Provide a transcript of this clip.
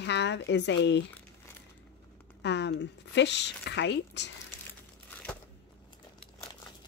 Have is a fish kite.